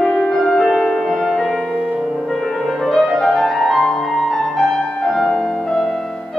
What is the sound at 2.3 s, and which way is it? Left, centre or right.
Music, centre.